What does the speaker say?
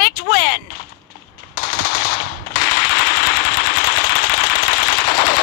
Win!